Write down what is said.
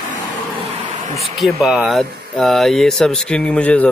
उसके बाद ये सब स्क्रीन की मुझे।